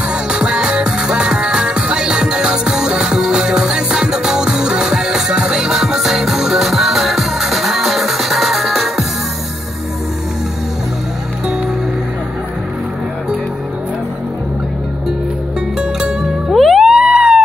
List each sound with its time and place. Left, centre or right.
0.1 s music: centre
15.8 s zither: centre
16.8 s a sound: centre